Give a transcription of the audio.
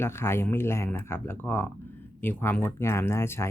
ราคายังไม่แรงนะครับ แล้วก็มีความงดงามน่าใช้